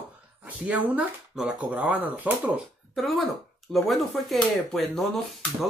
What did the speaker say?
Hacía una, nos la cobraban a nosotros. Pero bueno, lo bueno fue que pues no